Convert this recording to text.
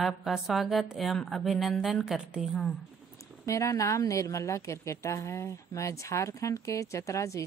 आपका स्वागत एवं अभिनंदन करती हूँ। मेरा नाम निर्मला केरकेट्टा है। मैं झारखंड के चतरा।